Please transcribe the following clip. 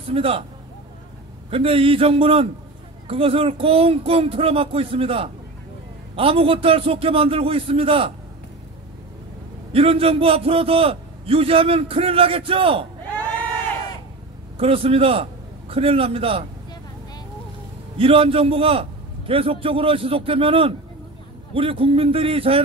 있습니다. 근데 이 정부는 그것을 꽁꽁 틀어막고 있습니다. 아무것도 할 수 없게 만들고 있습니다. 이런 정부 앞으로 더 유지하면 큰일 나겠죠? 네! 그렇습니다. 큰일 납니다. 이러한 정부가 계속적으로 지속되면은 우리 국민들이